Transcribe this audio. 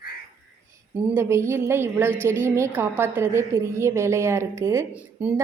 இந்த வெயிலில் இவ்வளோ செடியுமே காப்பாற்றுறதே பெரிய வேலையாக இருக்குது. இந்த.